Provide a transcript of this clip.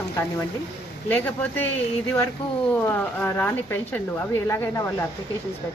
కానివ్వండి, లేకపోతే ఇది వరకు రాని పెన్షన్లు అవి ఎలాగైనా వాళ్ళు అప్లికేషన్స్.